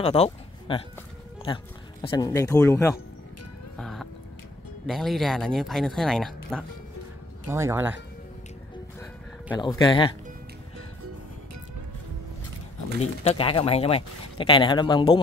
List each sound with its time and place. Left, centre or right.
0.0 s speech: centre
3.7 s music: centre
4.8 s speech: centre
9.5 s speech: centre
13.0 s speech: centre